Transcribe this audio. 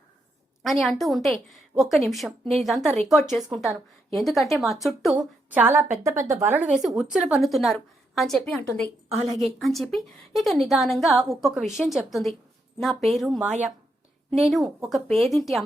అని అంటూ ఉంటే, ఒక్క నిమిషం, నేను ఇదంతా రికార్డ్ చేసుకుంటాను, ఎందుకంటే మా చుట్టూ చాలా పెద్ద పెద్ద వలలు వేసి ఉచ్చులు పన్నుతున్నారు అని చెప్పి అంటుంది. అలాగే అని చెప్పి ఇక నిదానంగా ఒక్కొక్క విషయం చెప్తుంది. నా పేరు మాయ, నేను ఒక పేదింటి.